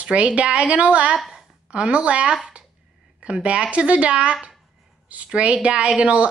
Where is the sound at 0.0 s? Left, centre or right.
Right.